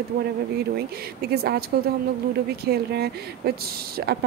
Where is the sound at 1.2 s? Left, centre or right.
Right.